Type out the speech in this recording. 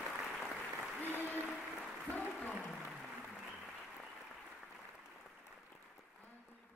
Erik Veldman.